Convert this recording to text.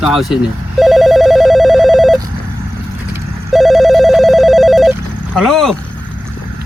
તો આવશે જ નહીં. હલો.